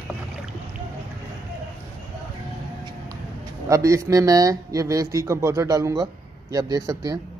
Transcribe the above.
अब इसमें मैं ये वेस्ट डीकम्पोजर डालूंगा, ये आप देख सकते हैं।